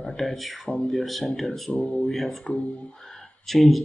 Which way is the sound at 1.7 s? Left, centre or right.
Centre.